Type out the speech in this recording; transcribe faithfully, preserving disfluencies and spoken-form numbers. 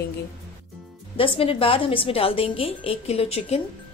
दस मिनट बाद हम इसमें डाल देंगे एक किलो चिकन।